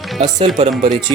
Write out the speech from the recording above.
अस्सल परंपरेची.